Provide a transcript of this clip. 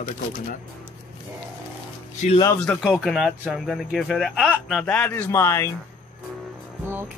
Another coconut. She loves the coconut, so I'm gonna give her that. Ah, now that is mine. Okay.